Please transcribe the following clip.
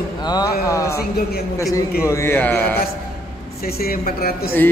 Singgung yang mungkin Kesinggung, iya. Di atas CC 400.